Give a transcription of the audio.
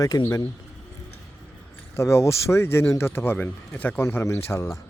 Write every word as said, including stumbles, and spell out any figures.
কিনবেন, তবে অবশ্যই জেনুইন তথ্য পাবেন, এটা কনফার্ম ইনশাল্লাহ।